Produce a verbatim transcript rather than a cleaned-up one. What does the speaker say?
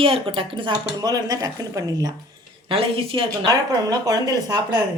இருக்கும். டக்குன்னு சாப்பிடணும் போல் இருந்தால் டக்குன்னு பண்ணிடலாம். நல்லா ஈஸியாக இருக்கும். வாழைப்பழம்லாம் குழந்தையில சாப்பிடாதுங்க.